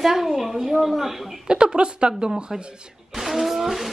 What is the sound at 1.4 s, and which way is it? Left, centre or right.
Speech, right.